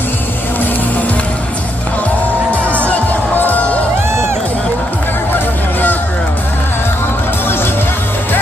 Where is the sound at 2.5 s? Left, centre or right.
Right.